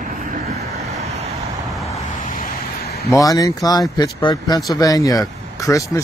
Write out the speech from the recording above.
Martin Incline, Pittsburgh, Pennsylvania. Christmas.